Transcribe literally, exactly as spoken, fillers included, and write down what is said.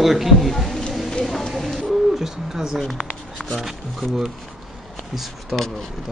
Aqui. Uh, já estou em casa. Está um calor insuportável.